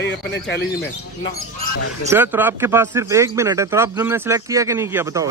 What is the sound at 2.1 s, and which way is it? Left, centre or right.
Speech, centre.